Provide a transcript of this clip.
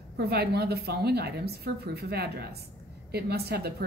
Provide one of the following items for proof of address. It must have the